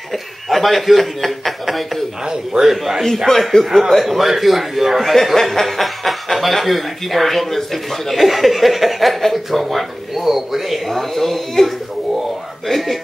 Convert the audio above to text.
I might kill you, nigga. I might kill you. I ain't worried about You might what? I might kill you, yo. I might kill you. I might kill you. You keep on talking that stupid shit. I might kill you. We talking about the war over there. I told you, nigga. The war, man.